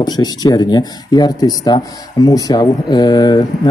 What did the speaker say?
Przez ciernie i artysta musiał